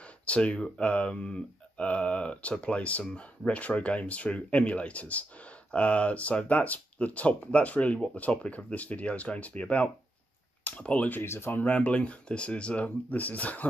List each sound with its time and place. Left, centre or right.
0.0 s speech: left
11.2 s speech: left
11.6 s speech: left